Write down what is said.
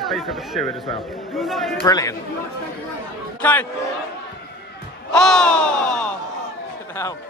Please have a steward as well. Brilliant. Okay. Oh! No.